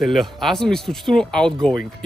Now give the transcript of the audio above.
Аз съм изключително outgoing.